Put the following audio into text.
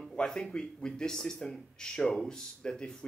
Well, I think with this system shows that if